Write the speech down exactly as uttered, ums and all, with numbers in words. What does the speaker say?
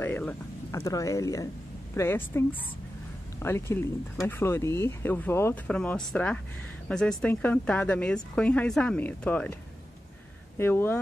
Ela, a Doellia Praestans. Olha que linda, vai florir. Eu volto para mostrar, mas eu estou encantada mesmo com o enraizamento, olha. Eu amo.